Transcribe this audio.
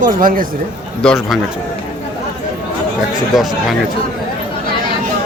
10 ভাঙ্গেছে রে। 10 ভাঙে চলে, 110 ভাঙে চলে।